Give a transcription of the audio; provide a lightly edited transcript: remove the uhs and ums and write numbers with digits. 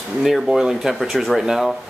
Near boiling temperatures right now.